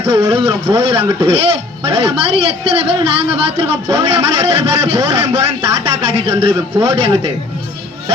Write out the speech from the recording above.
ஒரு தூரம் போயிரு அங்கிட்டு. ஏய், இந்த மாதிரி எத்தனை பேர் நாங்க பாத்திருக்கோம். உன்னைய மாதிரி எத்தனை பேரை போறேன் போறேன்னு டாட்டா காட்டிட்டு வந்துருப்பேன். போடி அங்கிட்டு.